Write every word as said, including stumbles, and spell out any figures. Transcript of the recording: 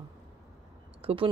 그분.